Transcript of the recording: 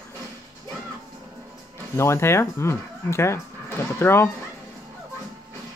No anti-air? Okay. Got the throw.